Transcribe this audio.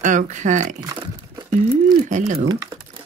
Okay. Ooh, hello.